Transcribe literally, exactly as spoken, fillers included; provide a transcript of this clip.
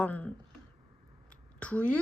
두유?